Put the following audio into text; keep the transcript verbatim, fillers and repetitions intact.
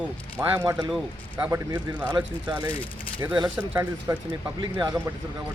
మాయ మాటలు. కాబట్టి మీరు దీన్ని ఆలోచించాలి. ఏదో ఎలక్షన్ స్టాండ్ తీసుకొచ్చి మీ పబ్లిక్ని ఆగం పట్టిస్తారు కాబట్టి.